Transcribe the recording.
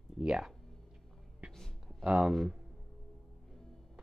Yeah.